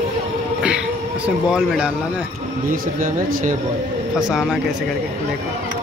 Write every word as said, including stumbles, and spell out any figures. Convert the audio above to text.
उसमें बॉल में डालना ना, बीस रुपये में छः बॉल। फंसाना कैसे करके देखो।